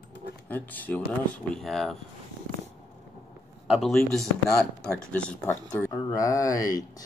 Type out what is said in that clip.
Let's see what else we have. I believe this is not part 2, this is part 3. Alright.